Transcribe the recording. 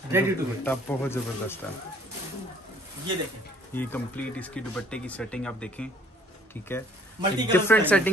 Ready to दुपट्टा बहुत ज़बरदस्त है। ये देखें, ये कंप्लीट इसकी दुपट्टे की सेटिंग आप देखें, ठीक है, डिफरेंट सेटिंग।